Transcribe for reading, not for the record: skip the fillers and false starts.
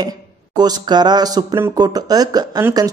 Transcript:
ಕ್ಕೋಸ್ಕರ supreme court.